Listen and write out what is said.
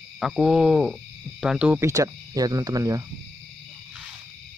Aku bantu pijat ya teman-teman ya.